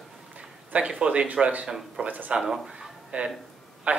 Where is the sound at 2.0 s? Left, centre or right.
Right.